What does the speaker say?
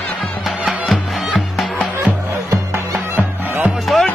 Yavaş lan.